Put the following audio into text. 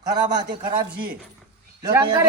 ખરાબ હાથે ખરાબ છીએ. લ્યો, તૈયાર.